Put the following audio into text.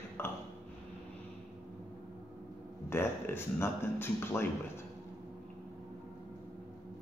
Up. Death is nothing to play with.